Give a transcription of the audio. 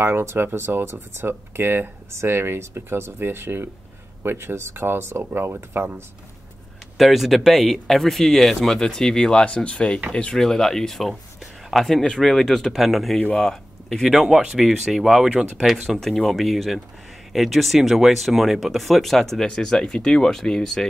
Final two episodes of the Top Gear series because of the issue which has caused uproar with the fans. There is a debate every few years on whether the TV licence fee is really that useful. I think this really does depend on who you are. If you don't watch the BBC, why would you want to pay for something you won't be using? It just seems a waste of money, but the flip side to this is that if you do watch the BBC,